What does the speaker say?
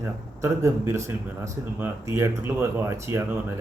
അത്ര ഗംഭീര സിനിമയാണ്. ആ സിനിമ തിയേറ്ററിൽ വാച്ച് ചെയ്യാന്ന് പറഞ്ഞാൽ.